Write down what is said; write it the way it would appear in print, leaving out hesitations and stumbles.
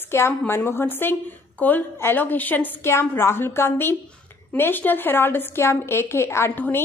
Scam Manmohan Singh, coal allocation scam Rahul Gandhi, National Herald scam AK Antony.